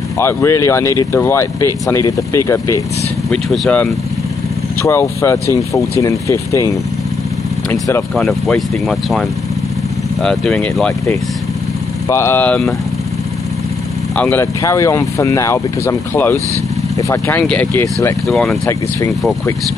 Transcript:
I needed the right bits. I needed the bigger bits, which was 12, 13, 14 and 15, instead of kind of wasting my time doing it like this. But I'm going to carry on for now because I'm close. If I can get a gear selector on and take this thing for a quick spin.